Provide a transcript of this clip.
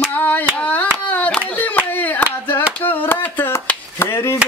माया रेलीमै आजको रात फेरि।